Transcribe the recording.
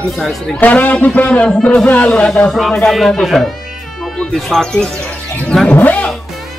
Saya sering Juara 3 dan seterusnya lihat hasil rekam nanti, guys. Maupun di status dan.